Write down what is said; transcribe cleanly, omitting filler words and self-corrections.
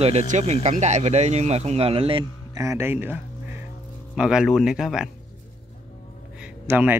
Rồi đợt trước mình cắm đại vào đây nhưng mà không ngờ nó lên. À đây nữa. Màu gà lùn đấy các bạn. Dòng này.